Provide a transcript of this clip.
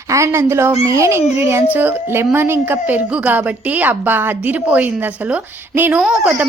And అందులో main ingredients lemon ఇంకా పెరుగు కాబట్టి అబ్బా అదిరిపోయింది అసలు. నేను కొంత.